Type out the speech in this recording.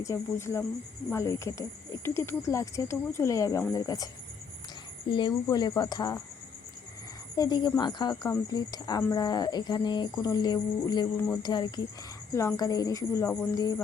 যা বুঝলাম ভালোই খেতে, একটু তেঁতুল লাগছে, তবুও চলে যাবে আমাদের কাছে, লেবু বলে কথা। এদিকে মাখা কমপ্লিট। আমরা এখানে কোনো লেবুর মধ্যে আর কি লঙ্কা দিইনি, শুধু লবণ দিয়ে।